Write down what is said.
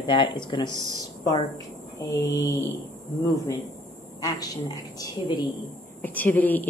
That is going to spark a movement, action, activity. Activity.